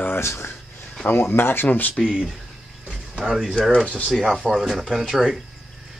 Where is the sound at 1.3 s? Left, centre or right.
Left.